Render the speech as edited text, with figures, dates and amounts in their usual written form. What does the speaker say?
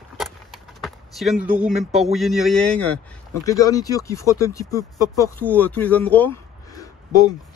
Cylindre de roue même pas rouillé ni rien. Donc les garnitures qui frottent un petit peu pas partout à tous les endroits. Bon,